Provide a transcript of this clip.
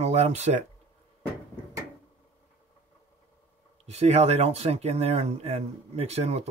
Let them sit. You see how they don't sink in there and mix in with the